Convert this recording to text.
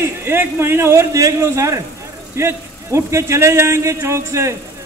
एक महीना और देख लो सर, ये उठ के चले जाएंगे चौक से।